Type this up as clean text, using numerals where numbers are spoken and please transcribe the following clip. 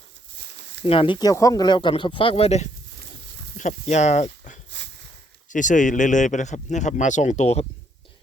งานที่เกี่ยวข้องกันแล้วกันครับฝากไว้เด้ ครับอย่า เฉยๆเลยๆไปนะครับนี่ครับ มาส่องตัวครับ